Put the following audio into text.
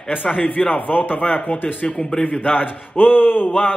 Essa reviravolta vai acontecer com brevidade. Oh,